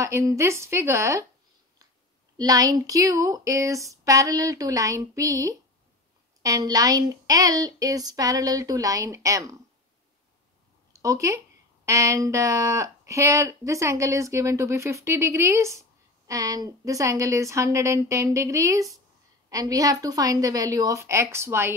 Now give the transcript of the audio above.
In this figure, line Q is parallel to line P and line L is parallel to line M. Okay, and here this angle is given to be 50 degrees and this angle is 110 degrees, and we have to find the value of X, Y.